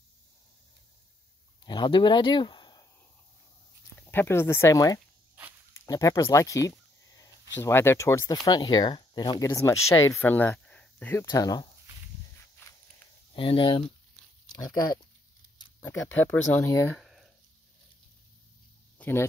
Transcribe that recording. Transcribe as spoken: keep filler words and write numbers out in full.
And I'll do what I do. Peppers are the same way. Now, peppers like heat, which is why they're towards the front here. They don't get as much shade from the, the hoop tunnel. And um, I've got, I've got peppers on here, you know,